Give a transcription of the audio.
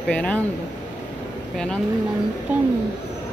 Esperando, esperando un montón.